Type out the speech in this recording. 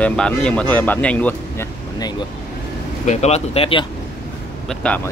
Em bán nhưng mà thôi em bán nhanh luôn nhé, bán nhanh luôn. Về các bác tự test nhá. Tất cả mọi.